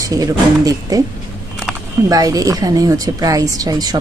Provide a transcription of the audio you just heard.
এরকম দেখতে। বাইরে এখানে হচ্ছে প্রাইস টাইস সব।